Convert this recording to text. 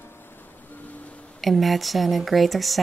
Imagine a greater sense.